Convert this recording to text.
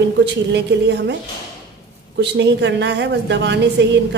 इनको छीलने के लिए हमें कुछ नहीं करना है, बस दबाने से ही इनका।